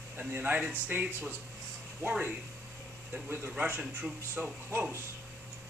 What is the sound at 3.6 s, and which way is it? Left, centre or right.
Speech, right.